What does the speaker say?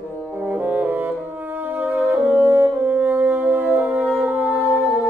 (no speech)